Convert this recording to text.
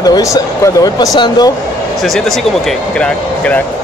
Cuando voy pasando, se siente así como que crack, crack.